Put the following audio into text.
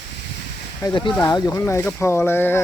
ให้แต่พี่หนาวอยู่ข้างในก็พอแล้